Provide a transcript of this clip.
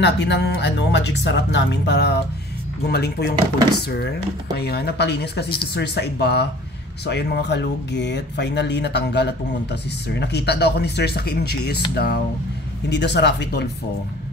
Natin ng ano, magic sarap namin para gumaling po yung kuko ni sir. Ayan, napalinis kasi si sir sa iba. So ayun mga kalugit, finally natanggal at pumunta si sir. Nakita daw ako ni sir sa KMJS daw. Hindi daw sa Raffy Tulfo.